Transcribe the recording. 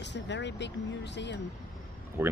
It's a very big museum. We're